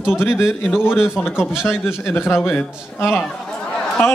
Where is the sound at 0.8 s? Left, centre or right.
Centre.